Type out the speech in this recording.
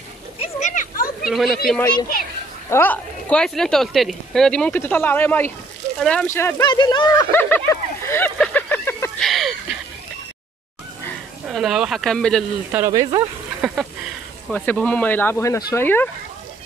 It's gonna open. وهنا في مية. كويس اللي انت قلت لي، هنا دي ممكن تطلع عليا مية، أنا همشي هتبهدل. أنا هروح أكمل الترابيزة واسيبهم هما يلعبوا هنا شوية.